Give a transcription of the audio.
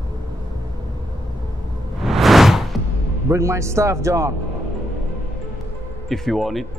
Bring my stuff, John. If you want it,